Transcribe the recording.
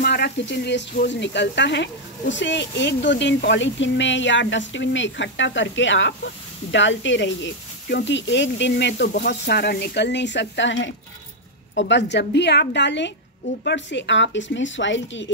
हमारा kitchen waste रोज निकलता है उसे 1-2 दिन पॉलीथीन में या डस्टबिन में इकट्ठा करके आप डालते रहिए, क्योंकि एक दिन में तो बहुत सारा निकल नहीं सकता है। और बस जब भी आप डालें ऊपर से आप इसमें सॉइल की।